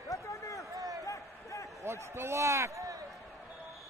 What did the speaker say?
Watch the lock.